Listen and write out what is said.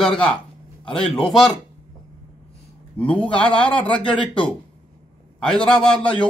గా. అరే లోఫర్, నువ్వు కాదారా డ్రగ్ అడిక్ట్? హైదరాబాద్లో.